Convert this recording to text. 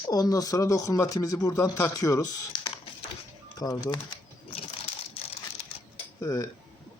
Ondan sonra dokunmatiğimizi buradan takıyoruz. Pardon.